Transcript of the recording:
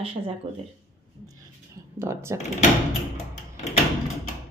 আসা যাক ওদের। দরজা খুলে।